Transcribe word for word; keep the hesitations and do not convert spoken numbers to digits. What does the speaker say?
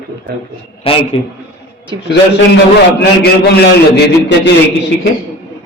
Thank you. Sudarshan বাবু, আপনার কিরকম লাগলো দিদির কাছে রেকি শিখে?